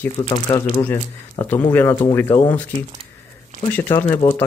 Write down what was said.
Jak to tam każdy różnie na to mówi, ja na to mówię gałązki. Właśnie czarne, bo